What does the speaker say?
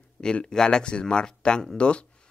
El Galaxy Smart Tank 2.